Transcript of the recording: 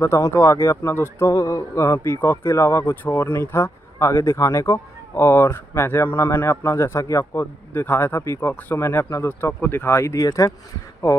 बताऊं तो आगे अपना दोस्तों पीकॉक के अलावा कुछ और नहीं था आगे दिखाने को। और वैसे अपना मैंने अपना जैसा कि आपको दिखाया था पीकॉक्स, तो मैंने अपना दोस्तों आपको दिखा ही दिए थे। और।